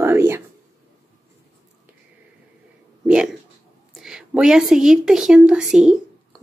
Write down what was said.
Todavía. Bien, voy a seguir tejiendo así.